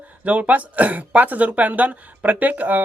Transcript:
जवळपास 5,000 रुपये अनुदान प्रत्येक.